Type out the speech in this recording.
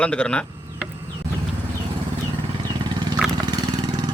கலந்துக்கிறேண்ணா.